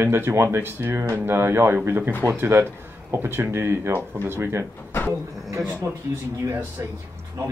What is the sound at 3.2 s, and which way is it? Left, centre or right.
Speech, right.